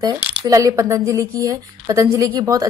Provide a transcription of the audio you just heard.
है। फिलहाल ये पतंजलि की है। पतंजलि की बहुत।